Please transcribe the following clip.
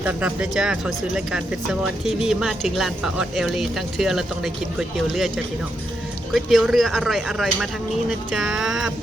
ต้อนรับด้วยจ้าเข้าสู่รายการเพชรสมรทีวีมาถึงลานป่าออดเอลเลตั้งเทือเราต้องได้กินก๋วยเตี๋ยวเรือจ้ะพี่น้อง ก๋วยเตี๋ยวเรืออร่อยอร่อยมาทางนี้นะจ๊ะ.